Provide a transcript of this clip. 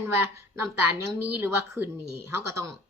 ว่าน้ำตาลยังมีหรือว่าขึ้นนี่เฮาก็ต้อง